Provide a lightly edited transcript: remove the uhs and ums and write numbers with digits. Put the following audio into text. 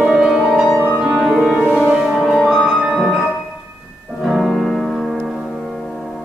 (no speech)